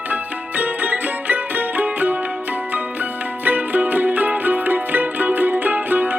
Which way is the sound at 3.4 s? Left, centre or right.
Right.